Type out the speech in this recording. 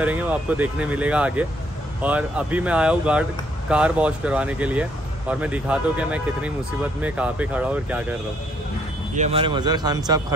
करेंगे वो आपको देखने मिलेगा आगे। और अभी मैं आया हूँ कार वॉश करवाने के लिए और मैं दिखाता हूँ कि मैं कितनी मुसीबत में कहाँ पे खड़ा हूँ और क्या कर रहा हूँ। ये हमारे मज़हर खान साहब।